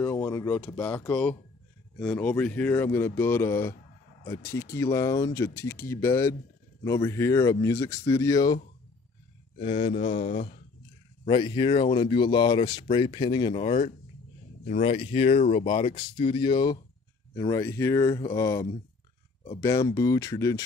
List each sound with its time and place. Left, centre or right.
0.0 s speech: centre
9.6 s speech: left
15.9 s speech: left
16.3 s speech: centre